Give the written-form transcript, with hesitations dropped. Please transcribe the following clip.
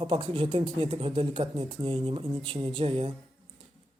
Opak, który się tym tnie, tylko delikatnie tnie i nic się nie dzieje.